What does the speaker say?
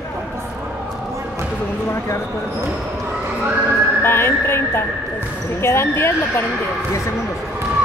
¿Cuántos segundos van a quedar después del tiro? Va en 30. Pues, si quedan 10, lo paro en 10. 10 segundos.